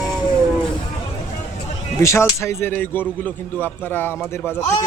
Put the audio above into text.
বিশাল সাইজের এই গরুগুলো কিন্তু আপনারা আমাদের বাজার থেকে।